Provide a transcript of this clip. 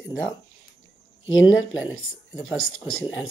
In the inner planets. இது first question.